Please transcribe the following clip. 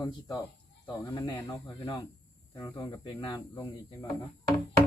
ງຊິตอกให้มันแน่นเนาะพ่อพี่น้อง ทางน้องทงก็เปล่งน้ำลงอีกจักหน่อยเนาะ